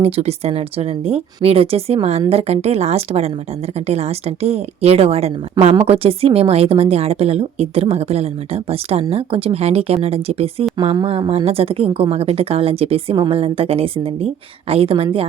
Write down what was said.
చూపిస్తున్నాడు చూడండి. వీడు వచ్చేసి మా అందరికంటే లాస్ట్ వాడు అనమాట. అందరికంటే లాస్ట్ అంటే ఏడో వాడు అనమాట. మా అమ్మకు వచ్చేసి మేము 5 మంది ఆడపిల్లలు, 2 మగపిల్లలు అనమాట. ఫస్ట్ అన్న కొంచెం హ్యాండిక్యాప్ ఉన్నాడని చెప్పేసి మా అమ్మ మా అన్న జతకి ఇంకో మగబిడ్డ కావాలని చెప్పేసి మమ్మల్ని అంతా కనేసిందండి. 5 మంది.